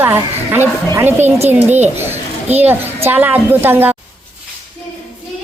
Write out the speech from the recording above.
అనిపించింది. చాలా అద్భుతంగా.